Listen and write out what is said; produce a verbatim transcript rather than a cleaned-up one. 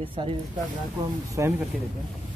ये सारी व्यवस्था ग्राहक को हम स्वयं ही करके देते हैं।